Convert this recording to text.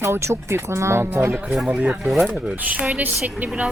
Ya o çok büyük, onu alma. Mantarlı kremalı yapıyorlar ya böyle. Şöyle şekli biraz.